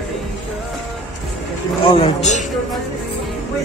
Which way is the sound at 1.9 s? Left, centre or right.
Centre.